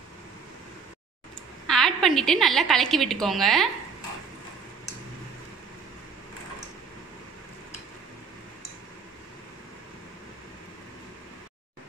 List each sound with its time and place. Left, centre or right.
1.7 s a woman's voice: centre